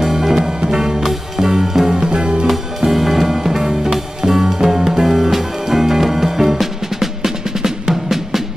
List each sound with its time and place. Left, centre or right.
0.0 s music: centre
2.0 s music: right
2.8 s music: centre